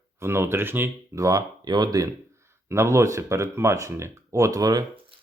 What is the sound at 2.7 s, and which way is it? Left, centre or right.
Speech, right.